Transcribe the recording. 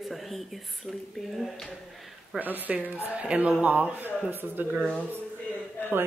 So he is sleeping. We're upstairs in the loft. This is the girls' play.